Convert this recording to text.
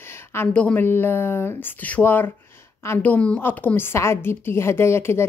عندهم الاستشوار، عندهم اطقم الساعات دي بتيجي هدايا كده.